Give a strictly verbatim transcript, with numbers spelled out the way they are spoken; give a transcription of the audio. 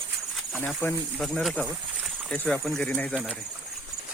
आणि आपण बघणारच आहोत, त्याशिवाय आपण घरी नाही जाणार आहे.